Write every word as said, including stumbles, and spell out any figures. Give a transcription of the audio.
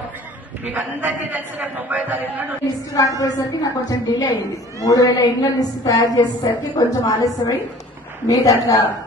మీకు అందరికీ తెలిసి రేపు ముప్పై తారీఖు నాడు లిస్టు రాకపోయేసరికి నాకు కొంచెం డిలే అయింది. మూడు వేల ఇండ్ల లిస్టు తయారు చేసేసరికి కొంచెం ఆలస్యమై మీ దాంట్లో.